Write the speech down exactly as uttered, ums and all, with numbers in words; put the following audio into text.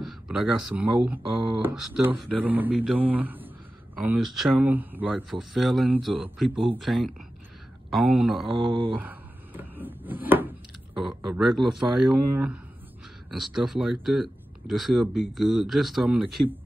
But I got some more uh, stuff that I'm gonna be doing on this channel, like for felons or people who can't own a, uh, a, a regular firearm and stuff like that. This here be good. Just something to keep.